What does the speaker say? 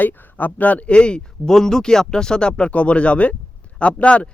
আপনার এই বন্ধু কি আপনার সাথে আপনার কবরে যাবে? আপনার